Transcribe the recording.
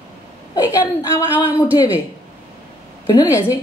Kuwi kan awak-awakmu dhewe. Bener gak sih?